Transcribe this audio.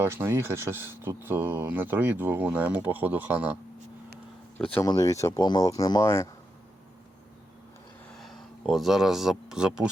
Страшно їхати, щось тут не троїть двигун, а йому, походу, хана. При цьому, дивіться, помилок немає. От зараз запустимо.